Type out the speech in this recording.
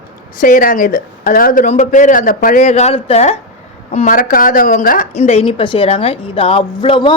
செய்கிறாங்க. இது அதாவது ரொம்ப பேர் அந்த பழைய காலத்தை மறக்காதவங்க இந்த இனிப்பை செய்கிறாங்க. இது அவ்வளவும்.